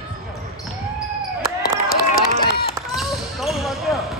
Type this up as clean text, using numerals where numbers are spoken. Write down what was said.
Stolen right there.